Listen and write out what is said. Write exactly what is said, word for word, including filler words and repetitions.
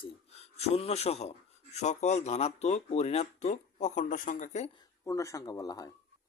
শূন্য সহ সকল ধনাত্মক ও ঋণাত্মক অখণ্ড সংখ্যাকে পূর্ণ সংখ্যা বলা হয়।